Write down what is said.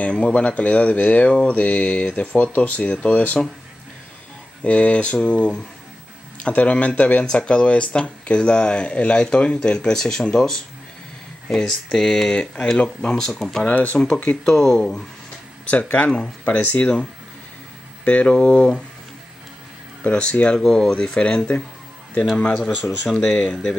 Muy buena calidad de video, de fotos y de todo eso. Anteriormente habían sacado esta, que es el EyeToy del PlayStation 2. Ahí lo vamos a comparar. Es un poquito cercano, parecido, pero sí algo diferente. Tiene más resolución de